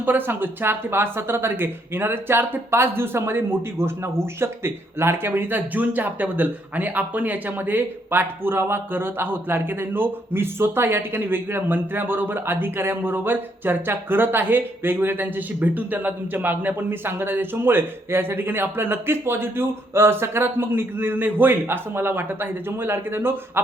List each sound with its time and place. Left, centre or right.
0.0 s speech: right